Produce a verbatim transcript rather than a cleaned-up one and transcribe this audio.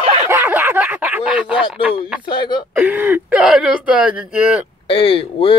Where is that though? You Tiger? Yeah, I just Tiger, kid. Hey, where?